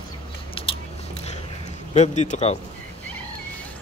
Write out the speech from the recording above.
Beb, dito ka.